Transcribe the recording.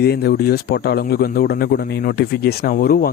இதே இந்த வீடியோஸ் போட்டாலும் உங்களுக்கு வந்து உடனுக்குடனே நோட்டிஃபிகேஷனாக வரும்.